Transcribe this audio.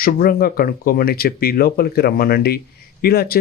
శుభ్రంగా కనుక్కోమని చెప్పి లోపలికి రమ్మనండి. ఇలా.